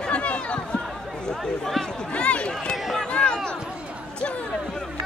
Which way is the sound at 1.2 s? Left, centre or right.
Centre.